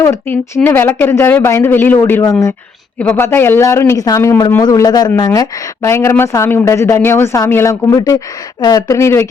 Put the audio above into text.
ஒரு சின்ன விளக்கெரிஞ்சாவே பயந்து வெளியில் ஓடிடுவாங்க. இப்போ பார்த்தா எல்லாரும் இன்னைக்கு சாமி கும்பிடும் போது உள்ளதாக இருந்தாங்க. பயங்கரமாக சாமி கும்பிட்டாச்சு. தனியாவும் சாமியெல்லாம் கும்பிட்டு திருநீர் வைக்க.